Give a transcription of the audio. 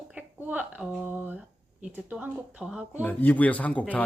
했고 이제 또 한 곡 더 하고 네, 2부에서 한 곡 더.